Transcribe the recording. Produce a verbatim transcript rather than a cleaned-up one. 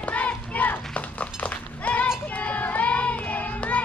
Let's go! Let's go, Aiden!